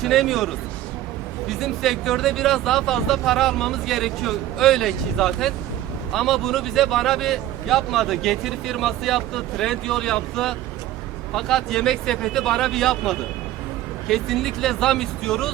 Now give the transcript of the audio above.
Geçinemiyoruz. Bizim sektörde biraz daha fazla para almamız gerekiyor. Öyle ki zaten. Ama bunu bize bana bir yapmadı. Getir firması yaptı, Trendyol yaptı. Fakat Yemeksepeti bana bir yapmadı. Kesinlikle zam istiyoruz.